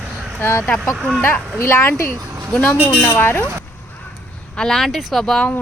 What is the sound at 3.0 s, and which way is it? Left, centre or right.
Speech, left.